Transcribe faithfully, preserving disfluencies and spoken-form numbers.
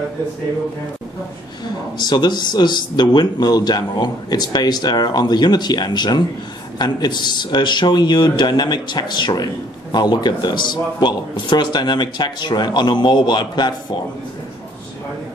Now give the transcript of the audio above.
So this is the windmill demo. It's based uh, on the Unity engine, and it's uh, showing you dynamic texturing. Now look at this. Well, the first dynamic texturing on a mobile platform.